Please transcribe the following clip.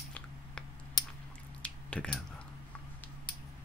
Together.